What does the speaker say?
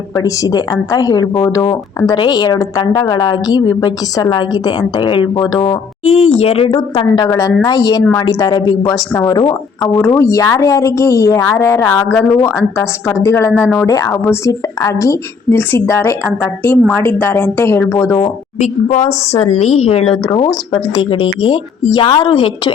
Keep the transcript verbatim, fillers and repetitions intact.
ಏರ್ಪಡಿಸಿದೆ ಅಂತ ಹೇಳ್ಬೋದು. ಅಂದರೆ ಎರಡು ತಂಡಗಳಾಗಿ ವಿಭಜಿಸಲಾಗಿದೆ ಅಂತ ಹೇಳ್ಬೋದು. ಈ ಎರಡು ತಂಡಗಳನ್ನ ಏನ್ ಮಾಡಿದ್ದಾರೆ ಬಿಗ್ ಬಾಸ್ನವರು, ಅವರು ಯಾರ್ಯಾರಿಗೆ ಯಾರ್ಯಾರು ಆಗಲು ಅಂತ ಸ್ಪರ್ಧಿಗಳನ್ನ ನೋಡಿ ಆಪೋಸಿಟ್ ಆಗಿ ನಿಲ್ಸಿದ್ದಾರೆ ಅಂತ ಟೀಮ್ ಮಾಡಿದ್ದಾರೆ ಅಂತ ಹೇಳ್ಬೋದು. ಬಿಗ್ ಬಾಸ್ ಅಲ್ಲಿ ಹೇಳಿದ್ರು ಸ್ಪರ್ಧಿಗಳಿಗೆ ಯಾರು ಹೆಚ್ಚು.